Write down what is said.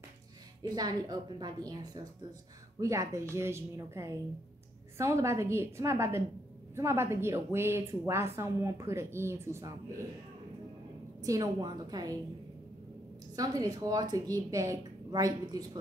It's not open by the ancestors. We got the judgment, okay? Someone's about to get, somebody about to get aware to why someone put an end to something. 10 of Wands, okay? Something is hard to get back right with this person.